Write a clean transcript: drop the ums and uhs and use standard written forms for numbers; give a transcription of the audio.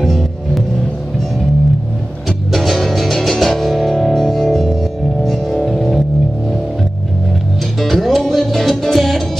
Girl with the tattoo.